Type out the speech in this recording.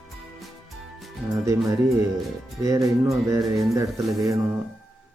அதே மாதிரி இன்னும் வேறு எந்த இடத்துல வேணும்.